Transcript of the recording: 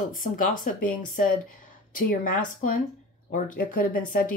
Some gossip being said to your masculine, or it could have been said to